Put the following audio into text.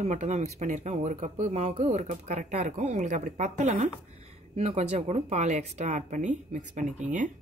மட்டும்தான் மிக்ஸ் பண்ணியிருக்கேன். ஒரு கப்பு மாவுக்கு ஒரு கப் கரெக்டாக இருக்கும். உங்களுக்கு அப்படி பத்தலைன்னா இன்னும் கொஞ்சம் கூட பால் எக்ஸ்ட்ரா ஆட் பண்ணி மிக்ஸ் பண்ணிக்கிங்க.